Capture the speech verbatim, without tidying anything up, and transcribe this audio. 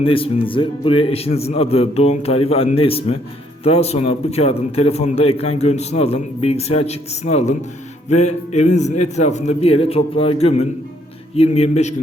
Anne isminizi, buraya eşinizin adı, doğum tarihi ve anne ismi. Daha sonra bu kağıdın telefonda ekran görüntüsünü alın, bilgisayar çıktısını alın ve evinizin etrafında bir yere toprağa gömün. yirmi yirmi beş gün.